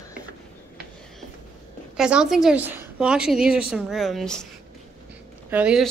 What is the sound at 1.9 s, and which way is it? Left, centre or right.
A woman's voice, centre.